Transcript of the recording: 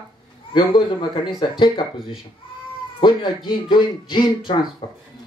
Viongozi wa makanisa, take a position when you are doing gene transfer.